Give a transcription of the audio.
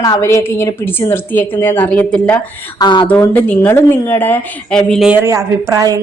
അവരെയൊക്കെ ഇങ്ങനെ പിടിച്ചു നിർത്തിയേക്കുന്നതെന്ന് അറിയത്തില്ല. അതുകൊണ്ട് നിങ്ങളും നിങ്ങളുടെ വിലയേറിയ അഭിപ്രായങ്ങൾ.